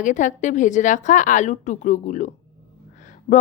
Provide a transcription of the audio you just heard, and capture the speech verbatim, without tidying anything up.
আগে থাকতে ভেজে রাখা আলুর টুকরোগুলো।